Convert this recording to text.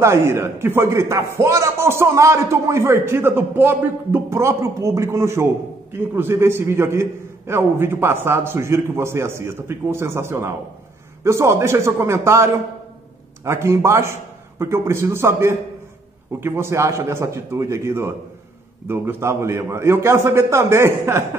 Da Ira, que foi gritar "Fora Bolsonaro" e tomou invertida do próprio público no show. Que inclusive esse vídeo aqui é o vídeo passado, sugiro que você assista, ficou sensacional. Pessoal, deixa aí seu comentário aqui embaixo, porque eu preciso saber o que você acha dessa atitude aqui do Gusttavo Lima. E eu quero saber também.